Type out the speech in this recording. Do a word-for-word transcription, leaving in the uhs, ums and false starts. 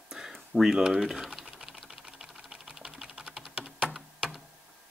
Reload.